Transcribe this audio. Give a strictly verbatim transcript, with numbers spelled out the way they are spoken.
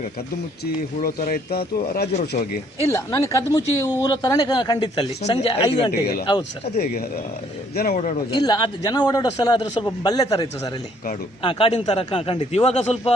ಕದ್ದು ಮುಚ್ಚಿ ಹೂಳೋ ತರ ಇತ್ತಾ ಅಥವಾ ರಾಜರೋಷವಾಗಿ? ಇಲ್ಲ, ನನಗೆ ಕದ್ದು ಮುಚ್ಚಿ ಊರ ಥರನೇ ಕ- ಕಂಡಿತ್ತಲ್ಲಿ ಸಂಜೆ ಐದು ಗಂಟೆಗೆ. ಹೌದು ಸರ್. ಅದೇ ಹೇಗೆ ಆ, ಜನ ಓಡಾಡುವ ಜಾಗ? ಇಲ್ಲ, ಅದು ಜನ ಓಡಾಡೋ ಸ್ಥಳ ಆದ್ರೆ ಸ್ವಲ್ಪ ಬಲ್ಲೆ ಥರ ಇತ್ತು ಸರ್ ಅಲ್ಲಿ. ಕಾಡು. ಆ ಕಾಡಿನ ಥರ ಕ- ಕಂಡಿತ್ತು. ಇವಾಗ ಸ್ವಲ್ಪ.